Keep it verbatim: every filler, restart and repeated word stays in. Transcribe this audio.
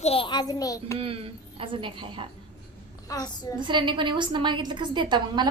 अजून एक. हम्म, अजून एक आहे हा. असं. दुसऱ्यांनी कोणी उसनं मागितलं कसं देता मग मला?